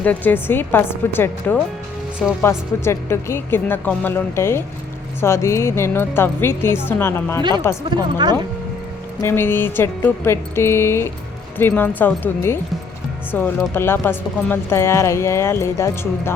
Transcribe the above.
ఇది వచ్చేసి పసుపు చెట్టు. సో పసుపు చెట్టుకి కింద కొమ్మలు ఉంటాయి. సో అది నేను తవ్వి తీస్తున్నాను అన్నమాట పసుపు కొమ్మలు. మేము ఇది చెట్టు పెట్టి 3 మంత్స్ అవుతుంది. సో లోపల పసుపు కొమ్మలు తయారయ్యాయా లేదా చూద్దాం.